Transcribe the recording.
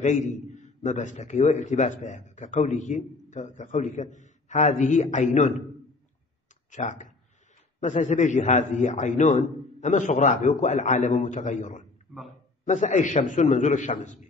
غير مبستك والتباس بها كقولك هذه عين شاك مثلا سبيجي هذه عينون أما صغرى وكو العالم متغير. مثلا أي شمس منظور الشمس.